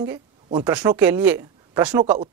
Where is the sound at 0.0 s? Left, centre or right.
Centre.